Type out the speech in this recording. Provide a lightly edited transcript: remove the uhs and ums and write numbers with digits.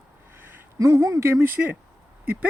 Nuh'un gemisi İpek.